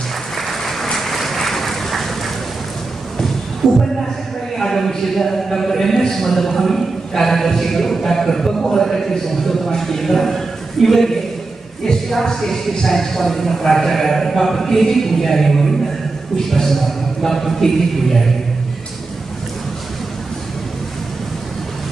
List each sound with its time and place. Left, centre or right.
0.4 s applause: centre
0.8 s vehicle: centre
3.6 s a man's voice: centre
4.6 s a sound: centre
11.8 s a man's voice: centre